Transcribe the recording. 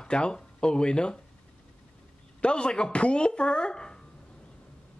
Out. Oh wait, no. That was like a pool for her?